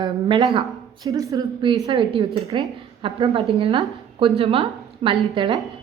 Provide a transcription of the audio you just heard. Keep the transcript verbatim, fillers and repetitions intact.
மிளகாய் சிறு சிறு பீஸாக வெட்டி வச்சுருக்கிறேன். அப்புறம் பார்த்திங்கன்னா கொஞ்சமாக மல்லித்தழை.